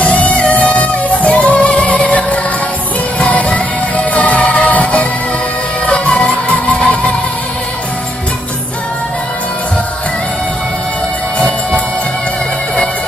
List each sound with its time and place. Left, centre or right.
0.0 s music: left